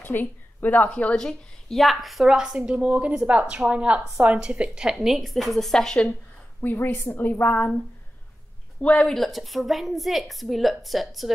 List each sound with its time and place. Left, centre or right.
0.0 s a woman's voice: left
0.8 s a woman's voice: centre
4.9 s a woman's voice: centre
6.6 s a woman's voice: left
8.8 s speech: centre
9.1 s a woman's voice: centre